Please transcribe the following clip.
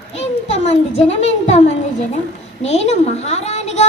ఎంతమంది జనం, ఎంతమంది జనం! నేను మహారాణిగా.